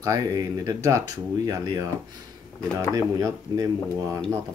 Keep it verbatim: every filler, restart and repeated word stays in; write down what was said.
Cái này đã đa chú ý là thì nó nên mua nhá, nên mua nó.